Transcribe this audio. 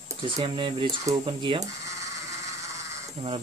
जैसे हमने ब्रिज को ओपन किया, हमारा।